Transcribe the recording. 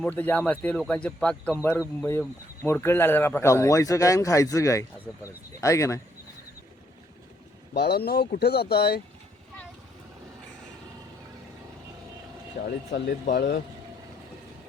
मोठं जाम असते, लोकांचे पाक कंबर म्हणजे मोडकळ लागल्यासारखा प्रकार आहे. कमवायचं काय आणि खायचं काय? असं परिस्थिती आहे. आहे का नाही? बाळांनो, कुठे जाताय? शाळेत चाललेत बाळ.